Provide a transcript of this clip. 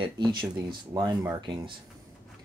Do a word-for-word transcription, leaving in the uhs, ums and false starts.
At each of these line markings.